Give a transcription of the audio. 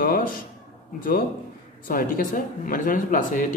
10 যোগ 6, ঠিক আছে, minus minus plus.